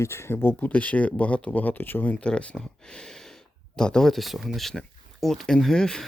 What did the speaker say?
Бо буде ще багато-багато чого інтересного. Да, давайте з цього почнемо. От НГФ.